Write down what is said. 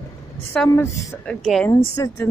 Summer's again,